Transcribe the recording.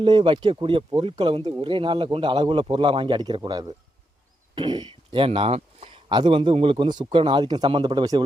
உள்ளே வைக்கக்கூடிய பொருட்களை வந்து ஒரே நாளில் கொண்டு அழகுள்ள பொருளாக வாங்கி அடிக்கிறக்கூடாது. ஏன்னா அது வந்து உங்களுக்கு வந்து சுக்கிரன் ஆதிக்கம் சம்மந்தப்பட்ட விஷயம்.